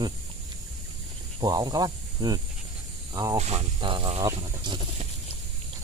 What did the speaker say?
Baung kawan. Oh, mantap, mantap, mantap.